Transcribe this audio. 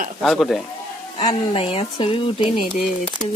আর কোটে? আর নাই, আর ছবি উঠেই নেই রে, ছবি।